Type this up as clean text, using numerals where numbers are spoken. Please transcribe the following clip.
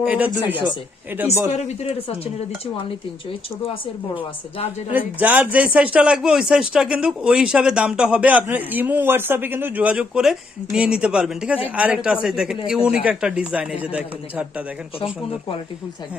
এটা 200। এটা স্কয়ারের ভিতরে এটা চাচ্ছেন, এটা দিচ্ছি অনলি 300। এর ছোট আছে, এর বড় আছে, যার যেটা লাগে। মানে যার যে সাইজটা লাগবে ওই সাইজটা কিন্তু ওই হিসাবে দামটা হবে। আপনার ইমো হোয়াটসঅ্যাপে কিন্তু যোগাযোগ করে নিয়ে নিতে পারবেন, ঠিক আছে? আর একটা আছে দেখেন, ইউনিক একটা ডিজাইন, এই যে দেখেন ঝাড়টা দেখেন কত সুন্দর, সম্পূর্ণ কোয়ালিটি ফুল থাকবে।